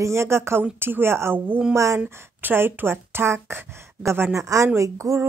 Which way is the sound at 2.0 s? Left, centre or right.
Right.